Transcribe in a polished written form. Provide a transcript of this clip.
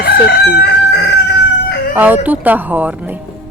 Все тут. А отут гарний.